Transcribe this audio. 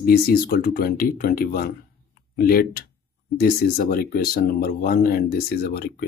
BC is equal to 20, 21. Let this is our equation number 1 and this is our equation.